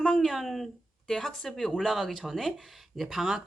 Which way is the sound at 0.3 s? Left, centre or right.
Centre.